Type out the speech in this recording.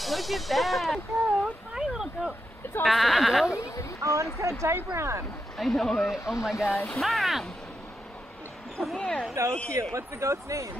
Look at that. Goat. Hi, little goat. It's all goat. Oh, and it's got a diaper on. I know it. Oh my gosh. Mom! Come here. So cute. What's the goat's name?